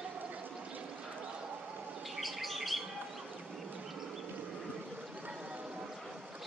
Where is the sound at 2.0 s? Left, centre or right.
Centre.